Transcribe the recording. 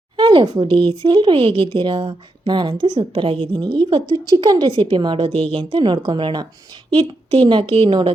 Hello foodies, ಎಲ್ಲರೂ ಹೇಗಿದ್ದೀರಾ? ನಾನಂತೂ ಸೂಪರಾಗಿದ್ದೀನಿ. ಇವತ್ತು ಚಿಕನ್ ರೆಸಿಪಿ ಮಾಡೋದು ಹೇಗೆ ಅಂತ ನೋಡ್ಕೊಂಬರೋಣ. ಇದು ತಿನ್ನೋಕ್ಕೆ ನೋಡೋಕ್ಕೆ.